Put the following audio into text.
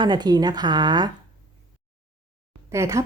นาทีนะคะ แต่ถ้า